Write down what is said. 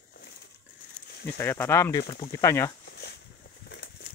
Ini saya tanam di perbukitan ya.